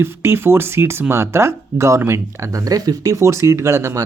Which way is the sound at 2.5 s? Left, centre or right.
Right.